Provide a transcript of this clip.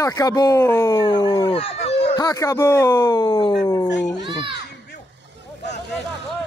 Acabou! Acabou!